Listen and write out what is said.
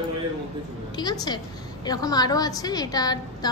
ঠিক আছে, এরকম আরও আছে। এটার দাম।